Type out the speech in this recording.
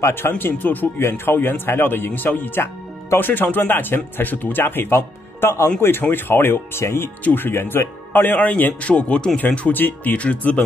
把产品做出远超原材料的营销溢价，搞市场赚大钱才是独家配方。当昂贵成为潮流，便宜就是原罪。2021年是我国重拳出击、抵制资本。